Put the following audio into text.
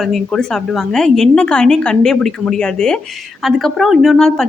குழந்தைங்க கூட சாப்பிடுவாங்க. என்ன காயினே கண்டே பிடிக்க முடியாது. அதுக்கப்புறம் இன்னொரு நாள்.